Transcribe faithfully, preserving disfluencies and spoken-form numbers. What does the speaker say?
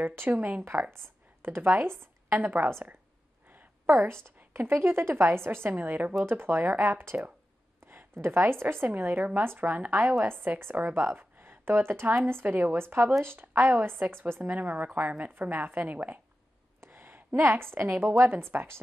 There are two main parts, the device and the browser. First, configure the device or simulator we'll deploy our app to. The device or simulator must run i O S six or above, though at the time this video was published, i O S six was the minimum requirement for M A F anyway. Next, enable web inspection.